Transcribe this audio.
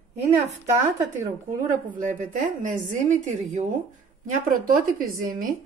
Είναι αυτά τα τυροκούλουρα που βλέπετε με ζύμη τυριού, μια πρωτότυπη ζύμη.